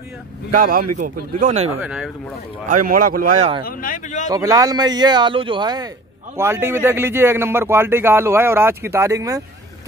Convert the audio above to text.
क्या भाव बिको? कुछ बिको नहीं? अभी मोड़ा खुलवाया है। तो फिलहाल में ये आलू जो है क्वालिटी भी देख लीजिए, एक नंबर क्वालिटी का आलू है। और आज की तारीख में।